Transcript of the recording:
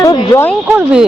তো ড্রয়িং করবে?